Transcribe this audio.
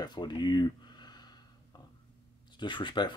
To you. It's disrespectful.